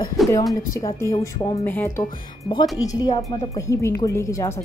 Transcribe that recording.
Crayon lipstick आती है उस फॉर्म में है। तो बहुत ईजिली आप मतलब कहीं भी इनको लेके जा सकते।